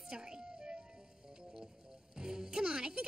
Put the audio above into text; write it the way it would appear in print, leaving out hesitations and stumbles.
Story. Come on, I think